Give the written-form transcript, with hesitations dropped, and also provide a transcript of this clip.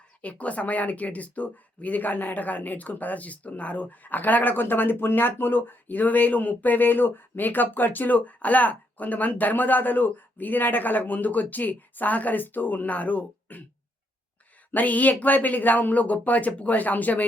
ఎక్కువ సమయాన్ని కేటాయిస్తూ వీధి నాటకాలు నేర్చుకుని ప్రదర్శిస్తున్నారు. అక్కడక్కడ కొంతమంది పుణ్యాత్ములు 20,000, 30,000 మేకప్ ఖర్చులు, అలా కొంతమంది ధర్మదాతలు వీధి నాటకాలకు ముందుకొచ్చి సహకరిస్తూ ఉన్నారు. మరి ఈ ఎక్వాయిపల్లి గ్రామంలో గొప్పగా చెప్పుకోవాల్సిన అంశం.